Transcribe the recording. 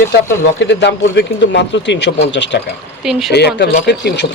এটা আপনার লকেটের দাম পড়বে কিন্তু মাত্র 350 টাকা। এই একটা লকেট 350।